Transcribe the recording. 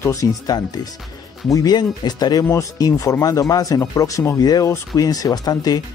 Instantes. Muy bien, estaremos informando más en los próximos videos. Cuídense bastante.